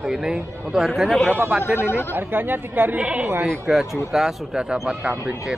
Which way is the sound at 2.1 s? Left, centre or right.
Right.